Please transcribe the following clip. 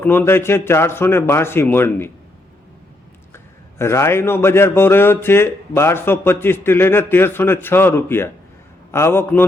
નોંધાઈ છે 482 મણની. રાઈનો બજાર ભાવ રહ્યો છે 1225થી લઈને 1306 રૂપિયા. આવક.